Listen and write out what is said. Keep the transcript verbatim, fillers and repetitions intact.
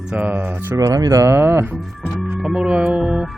자, 출발합니다. 밥 먹으러 가요.